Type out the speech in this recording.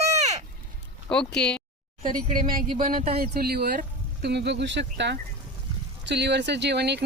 Okay, तर इकडे Maggi बनत आहे चुलीवर, तुम्ही बघू शकता. चुलीवरचं जेवण एक.